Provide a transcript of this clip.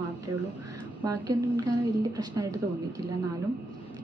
മാത്രമേ ഉള്ളൂ. ബാക്കിയൊന്നും എനിക്കങ്ങനെ വലിയ പ്രശ്നമായിട്ട് തോന്നിയിട്ടില്ല. എന്നാലും.